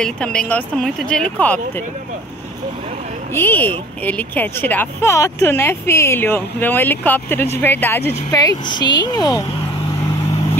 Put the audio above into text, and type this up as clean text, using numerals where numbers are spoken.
Ele também gosta muito de helicóptero. E ele quer tirar foto, né, filho? Ver um helicóptero de verdade de pertinho.